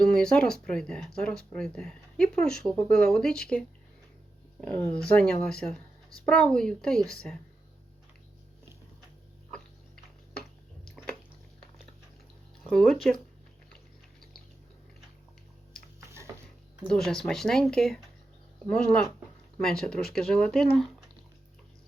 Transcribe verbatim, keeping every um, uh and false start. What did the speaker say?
Думаю, зараз пройде, зараз пройде. І пройшло, попила водички, зайнялася справою та і все. Холодчик дуже смачненький, можна менше трошки желатину.